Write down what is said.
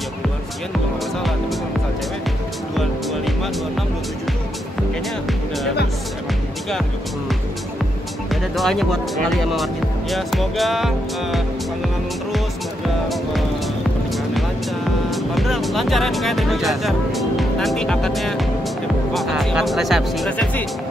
30-an sekian juga nggak masalah. Tapi kalau misalnya cewek 25, 26, 27 tuh kayaknya udah harus emang nikah gitu. Ada doanya buat Ali sama Margin. Ya semoga langgeng-langgeng terus, semoga pernikahannya lancar. Alhamdulillah lancar ya nikahnya, terima kasih lancar. Nanti akadnya, akad resepsi. Resepsi.